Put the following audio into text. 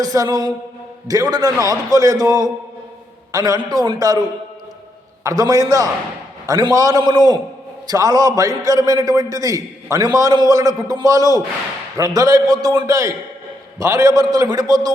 చేశాను, దేవుడు నన్ను ఆదుకోలేదు అని అంటూ ఉంటారు. అర్థమైందా? అనుమానమును చాలా భయంకరమైనటువంటిది. అనుమానము వలన కుటుంబాలు రద్దలైపోతూ ఉంటాయి, భార్యాభర్తలు విడిపోతూ.